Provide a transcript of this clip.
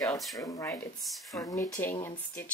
Girl's room, right? It's for knitting and stitching.